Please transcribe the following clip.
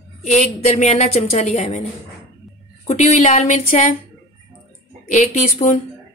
एक दरमियाना चमचा लिया है मैंने। कुटी हुई लाल मिर्च है 1 टीस्पून।